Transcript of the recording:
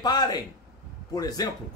Reparem, por exemplo,